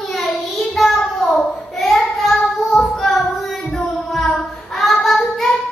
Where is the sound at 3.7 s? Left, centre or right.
Centre.